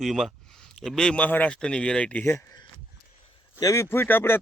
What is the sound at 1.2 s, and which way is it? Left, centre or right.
Speech, left.